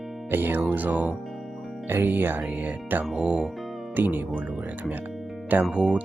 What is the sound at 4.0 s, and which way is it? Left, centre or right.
Speech, right.